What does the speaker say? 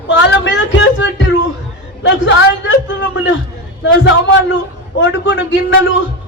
వాళ్ళ మీద కేసు పెట్టిరు. నాకు సాయం చేస్తున్నాము. నా సామాన్లు, వండుకున్న గిన్నెలు.